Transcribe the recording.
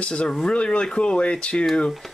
This is a really, really cool way to